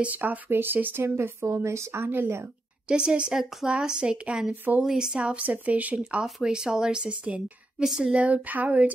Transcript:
Off-grid system performance under load. This is a classic and fully self-sufficient off-grid solar system with load powered.